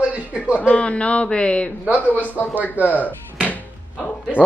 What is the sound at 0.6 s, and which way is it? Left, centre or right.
A woman's voice, left.